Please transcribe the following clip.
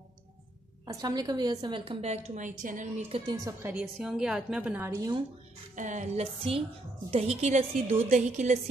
अस्सलाम वालेकुम viewers, welcome back to my channel. उम्मीद करती हूँ सब खैरियत से होंगे। आज मैं बना रही हूँ लस्सी, दही की लस्सी, दूध दही की लस्सी।